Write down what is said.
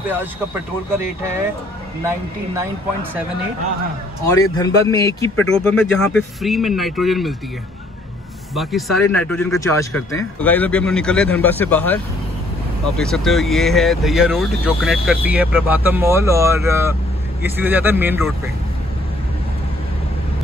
पे आज का पेट्रोल का रेट है 99.78 और ये धनबाद में एक ही पेट्रोल पंप है जहाँ पे फ्री में नाइट्रोजन मिलती है, बाकी सारे नाइट्रोजन का चार्ज करते हैं। तो गाइस अभी हम लोग निकल रहे हैं धनबाद से बाहर। आप देख सकते हो ये है दहिया रोड जो कनेक्ट करती है प्रभातम मॉल और ये सीधे जाता है मेन रोड पे।